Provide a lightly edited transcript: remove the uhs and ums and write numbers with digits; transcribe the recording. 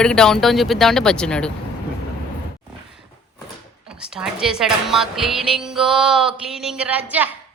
Down town చూపిద్దామంటే బజ్జున్నాడు. Start చేశాడమ్మా cleaning, cleaning Raja.